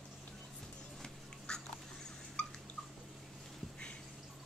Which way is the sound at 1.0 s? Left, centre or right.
Centre.